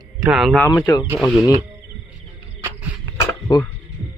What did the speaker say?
หารองเท้าไม่เจอเอาอยู่นี่ โอ้ย